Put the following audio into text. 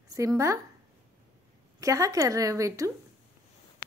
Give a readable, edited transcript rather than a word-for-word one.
Simba, क्या कर रहे हो बेटू?